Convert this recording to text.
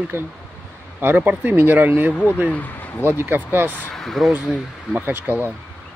Аэропорты Минеральные воды, Владикавказ, Грозный, Махачкала.